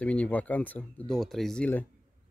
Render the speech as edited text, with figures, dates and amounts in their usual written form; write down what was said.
Mini vacanță de 2-3 zile.